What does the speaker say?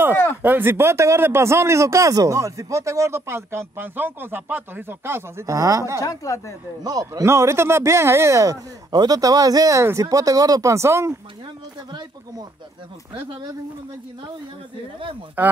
El cipote gordo panzón le hizo caso. No, el cipote gordo panzón con zapatos hizo caso. Así Ajá. Chanclas de... No, pero no, ahorita anda bien ahí. Ahorita te va a decir el cipote gordo panzón. Mañana no te trae, pues como de sorpresa a veces uno anda enchinado y ya me grabemos.